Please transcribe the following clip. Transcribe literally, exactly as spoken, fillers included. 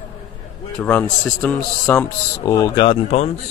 To run systems, sumps or garden ponds.